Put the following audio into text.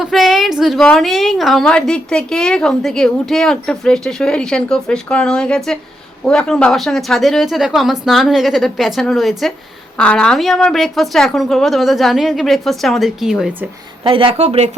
Friends, good morning. আমার দিক থেকে ঘুম থেকে উঠে একটা ফ্রেশ ট্রেশ হয়ে রিশানকেও ফ্রেশ করানো হয়ে গেছে। ও এখন বাবার সঙ্গে ছাদে রয়েছে। দেখো আমার স্নান হয়ে গেছে, এটা পেঁচানো রয়েছে। আর আমি আমার ব্রেকফাস্টটা এখন করবো। তোমরা তো জানোই আজকে ব্রেকফাস্টে আমাদের কী হয়েছে। তাই দেখো।